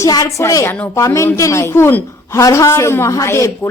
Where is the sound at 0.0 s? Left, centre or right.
Left.